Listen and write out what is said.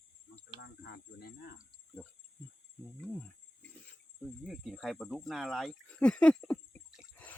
มันกำลังหาดอยู่ในน้ำ เฮ้ย กิ๋นไข่ปลาดุกหน้าลาย